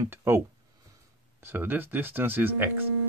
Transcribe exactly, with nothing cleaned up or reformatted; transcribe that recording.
O. So this distance is x.